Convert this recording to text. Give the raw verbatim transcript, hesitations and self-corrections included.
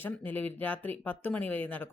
നിലവിൽ രാത്രി പത്ത് മണി വരെ നടക്കും.